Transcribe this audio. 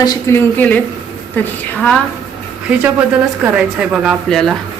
असे क्लीन केलेत, तर ह्याच्याबद्दलच करायचं आहे बघा आपल्याला.